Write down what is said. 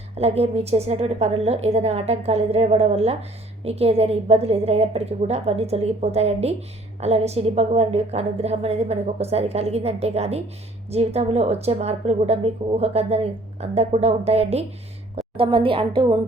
అలాగే మీరు చేసినటువంటి పనుల్లో ఏదైనా ఆటంకాలు ఎదురవ్వడం వల్ల మీకు ఏదైనా ఇబ్బందులు ఎదురైనప్పటికీ కూడా అవన్నీ తొలగిపోతాయండి. అలాగే శని భగవానుడి యొక్క అనుగ్రహం అనేది మనకు ఒకసారి కలిగిందంటే కానీ జీవితంలో వచ్చే మార్పులు కూడా మీకు ఊహకందకుండా ఉంటాయండి. కొంతమంది అంటూ.